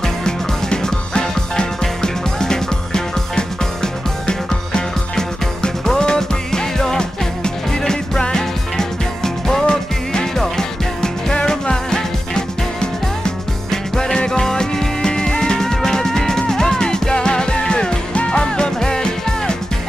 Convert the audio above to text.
O gydo, gydo ni Ffrainc, o gydo, cer ymlaen. Rhedeg o hyd yn diwedd dydd, ydy dal i fyw am fy mhen.